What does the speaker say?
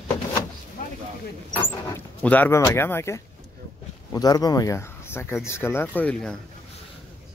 Udar bo'lmaganmi aka? Udar bo'lmagan. Saka diskalar qo'yilgan.